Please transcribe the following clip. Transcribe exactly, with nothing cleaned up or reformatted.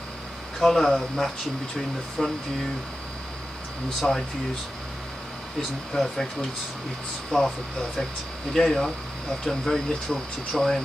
Colour matching between the front view and the side views isn't perfect. Well, it's, it's far from perfect. Again, I've done very little to try and